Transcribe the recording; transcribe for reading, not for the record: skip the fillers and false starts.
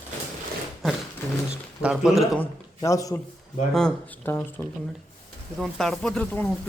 ತಾಡ್ಪತ್ರೆ ತೊಗೊಂಡು. ಯಾವ ಸ್ಟೂಲ್? ಹಾಂ, ಸ್ಟೂಲ್ ತೊಗೊಂಡು ನಡಿ. ಇದೊಂದು ತಾಡ್ಪತ್ರೆ ತೊಗೊಂಡು ಹೋಗ್ತೀವಿ.